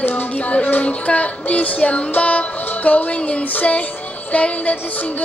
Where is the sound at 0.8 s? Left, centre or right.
Left.